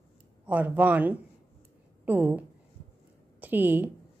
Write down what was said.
और 1 2 3।